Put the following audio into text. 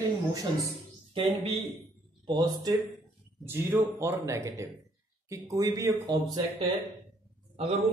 In motions can be positive, zero और negative. कि कोई भी एक ऑब्जेक्ट है, अगर वो